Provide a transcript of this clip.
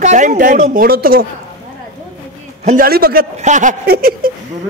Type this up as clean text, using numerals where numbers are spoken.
Time, time. मोड़ो, मोड़ो तो। हंजाली बखत।